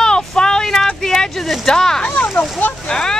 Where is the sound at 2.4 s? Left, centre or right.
Left.